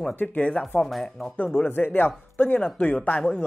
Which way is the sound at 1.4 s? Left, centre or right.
Left.